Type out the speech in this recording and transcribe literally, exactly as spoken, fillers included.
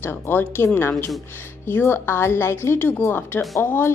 Or Kim Namjoon. You are likely to go after all.